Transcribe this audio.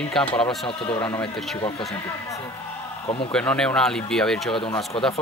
In campo la prossima volta dovranno metterci qualcosa in più. Sì. Comunque non è un alibi aver giocato una squadra forte.